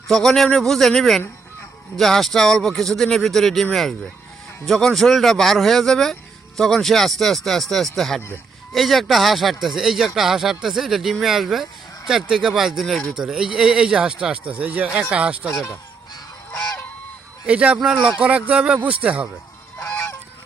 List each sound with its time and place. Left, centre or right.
0.1 s speech: centre
17.4 s a man's voice: centre
17.7 s speech: centre
18.2 s speech: centre
19.8 s goose: left